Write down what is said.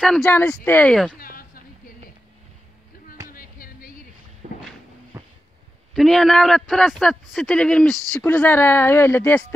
İnsanın canı istiyor. Dünyanın avrat pırasa stili vermiş Gülizar'a öyle deste.